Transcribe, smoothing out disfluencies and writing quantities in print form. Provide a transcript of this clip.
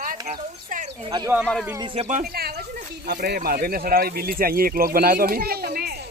આ જો અમારે બિલ્લી છે, પણ આપણે મહાદેવને ચડાવી બિલ્લી છે. અહીંયા એક લોક બનાવ્યો તો અમે.